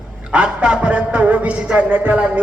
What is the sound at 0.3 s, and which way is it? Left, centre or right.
A man's voice, centre.